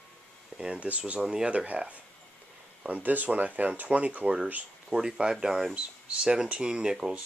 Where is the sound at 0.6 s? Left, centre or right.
Centre.